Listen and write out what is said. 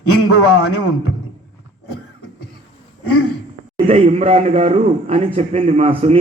ఇంగువ అని ఉంటుంది. అయితే ఇమ్రాన్ గారు అని చెప్పింది మా సునీ.